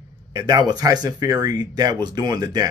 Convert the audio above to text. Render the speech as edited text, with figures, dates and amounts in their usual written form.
If that was Tyson Fury that was doing the damage.